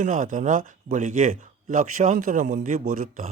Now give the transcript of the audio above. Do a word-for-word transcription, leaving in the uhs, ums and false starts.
ಮಂಜುನಾಥನ ಬಳಿಗೆ ಲಕ್ಷಾಂತರ ಮಂದಿ ಬರುತ್ತಾರೆ.